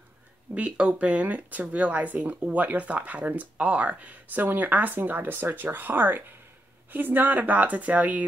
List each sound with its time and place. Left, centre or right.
0.6 s speech: right